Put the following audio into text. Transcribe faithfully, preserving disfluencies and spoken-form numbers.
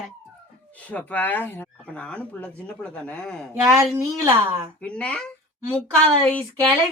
அப்ப அப்ப நானும் புள்ள, சின்ன புள்ள தானே. யாரு, நீங்களா? பின்ன? முக்கால் வயசு கிளவி.